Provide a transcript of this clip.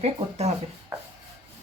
করতে হবে।